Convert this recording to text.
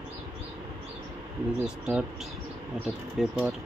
Please start at a paper.